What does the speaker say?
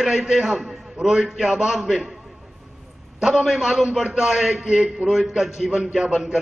रहते हम पुरोहित के अभाव में, तब हमें मालूम पड़ता है कि एक पुरोहित का जीवन क्या बनकर।